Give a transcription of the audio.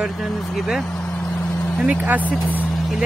Gördüğünüz gibi hümik asit ile.